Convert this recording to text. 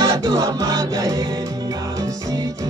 Yaduhamagaye.